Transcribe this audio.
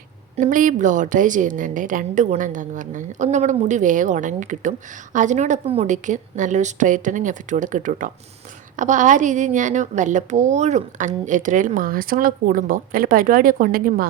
നമ്മൾ ഈ blow dry ചെയ്യുന്നതിന്റെ രണ്ട് ഗുണം എന്താണെന്ന് പറഞ്ഞു കഴിഞ്ഞാൽ, ഒന്ന് നമ്മുടെ മുടി വേഗം ഉണങ്ങി കിട്ടും, അതിനോടൊപ്പം മുടിക്ക് നല്ലൊരു സ്ട്രൈറ്റനിങ് എഫക്റ്റ് കൂടെ കിട്ടും കേട്ടോ. അപ്പോൾ ആ രീതിയിൽ ഞാൻ വല്ലപ്പോഴും എത്രയും മാസങ്ങൾ കൂടുമ്പോൾ വല്ല പരിപാടിയൊക്കെ ഉണ്ടെങ്കിൽ.